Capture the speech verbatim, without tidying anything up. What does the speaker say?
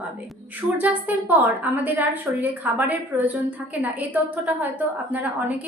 পাবে। সূর্যাস্তের পর আমাদের আর শরীরে খাবারের প্রয়োজন থাকে না, এই তথ্যটা হয়তো আপনারা অনেকেই।